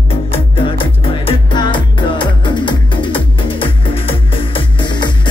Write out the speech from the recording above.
Da gibt einen anderen.